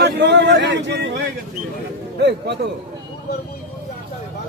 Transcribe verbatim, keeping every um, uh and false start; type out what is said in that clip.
কত?